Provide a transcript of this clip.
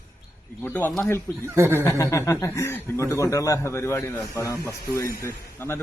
ഇങ്ങോട്ട് വന്നാൽ ഹെൽപ്പ് ചെയ്യും. ഇങ്ങോട്ട് കൊണ്ടുള്ള പരിപാടി +2 കഴിഞ്ഞിട്ട് നന്നായിട്ട്.